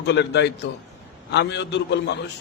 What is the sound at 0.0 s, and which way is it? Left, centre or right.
A man's voice, left.